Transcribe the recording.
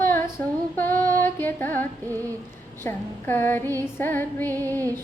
ಸೌಭಾಗ್ಯದಾತೆ Shankari.